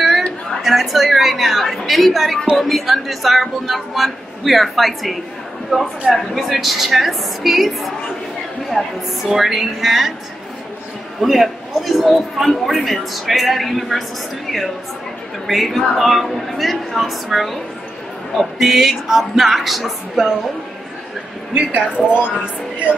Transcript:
And I tell you right now, if anybody called me undesirable number one, we are fighting. We also have Wizard's chess piece. We have the sorting hat. We have all these little fun ornaments straight out of Universal Studios. The Ravenclaw ornament, house robe, a big obnoxious bow. We've got all these pillows.